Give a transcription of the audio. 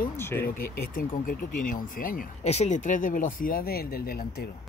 pero que este en concreto tiene 11 años. Es el de 3 de velocidades, el del delantero.